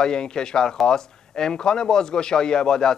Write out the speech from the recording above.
این کشور خواست امکان بازگشایی عبادت.